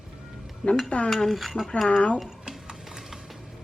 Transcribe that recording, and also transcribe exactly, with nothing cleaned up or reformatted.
น้ำตาลมะพร้าว